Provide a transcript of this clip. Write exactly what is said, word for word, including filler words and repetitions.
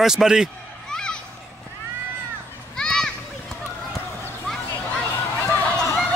First, buddy.